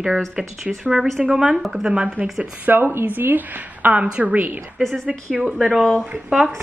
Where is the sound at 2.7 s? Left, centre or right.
Right.